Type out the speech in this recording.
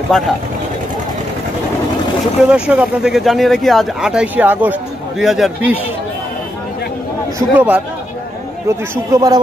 পাঠা। সুপ্রিয় দর্শক, আপনাদেরকে জানিয়ে রাখি, আজ 28শে আগস্ট 2020 শুক্রবার। প্রতি শুক্রবার।